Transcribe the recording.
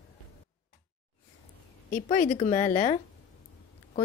இப்போ இதுக்கு மேலே.